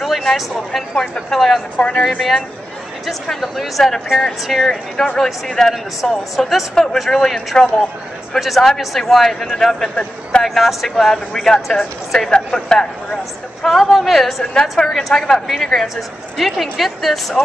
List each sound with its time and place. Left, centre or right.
0.0 s a sound: centre
1.3 s a man's voice: centre
1.8 s speech: centre
3.1 s a man's voice: centre
6.7 s speech: centre
8.4 s a man's voice: centre
12.3 s a man's voice: centre
13.6 s a man's voice: centre